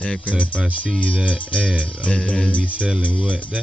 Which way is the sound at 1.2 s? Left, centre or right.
Left.